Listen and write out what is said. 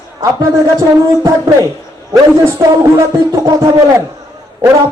আপনাদের কাছে অনুরোধ থাকবে, ওই যে স্টলগুলোতে একটু কথা বলেন, ওরা।